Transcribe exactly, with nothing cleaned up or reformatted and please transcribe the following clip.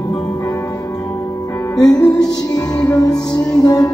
後ろ姿。